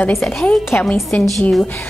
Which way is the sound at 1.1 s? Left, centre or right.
Left.